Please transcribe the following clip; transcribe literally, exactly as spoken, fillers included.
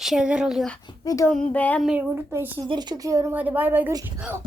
Şeyler oluyor. Videomu beğenmeyi unutmayın. Sizleri çok seviyorum. Hadi bay bay, görüşürüz.